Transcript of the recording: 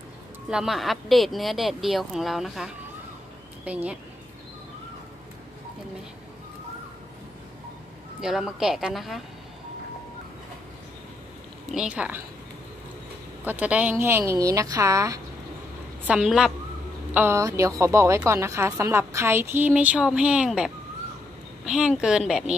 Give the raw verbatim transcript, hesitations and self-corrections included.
เรามาอัปเดตเนื้อแดดเดียวของเรานะคะ เป็นอย่างเงี้ย เห็นไหม เดี๋ยวเรามาแกะกันนะคะ นี่ค่ะ ก็จะได้แห้งๆอย่างนี้นะคะ สำหรับ เออเดี๋ยวขอบอกไว้ก่อนนะคะสำหรับใครที่ไม่ชอบแห้งแบบ แห้งเกินแบบนี้